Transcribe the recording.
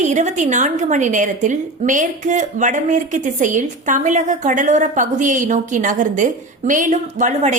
24 மணி நேரத்தில் மேற்கு வடமேற்கு திசையில் தமிழக கடலோர பகுதியை நோக்கி நகர்ந்து மேலும் வலுவடைய.